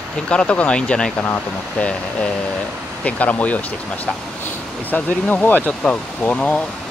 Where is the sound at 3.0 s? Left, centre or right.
Centre.